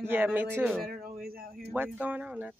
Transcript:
Yeah, me too. That are always out here. What's going on? Nothing.